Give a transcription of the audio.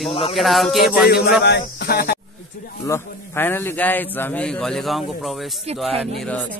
ल केटाहरू केही भनिदिउँ ल। ल फाइनली गाइज हामी घले गाउँको प्रवेशद्वारनिर।